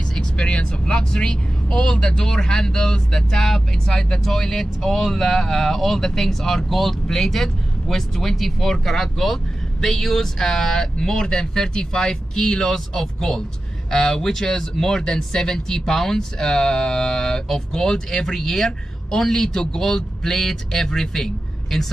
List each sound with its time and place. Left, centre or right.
0.4 s speech: left; by 21.8 s centre